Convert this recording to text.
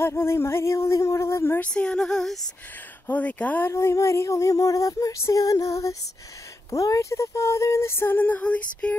Holy mighty, holy immortal, have mercy on us. Holy God, holy mighty, holy immortal, have mercy on us. Glory to the Father, and the Son, and the Holy Spirit.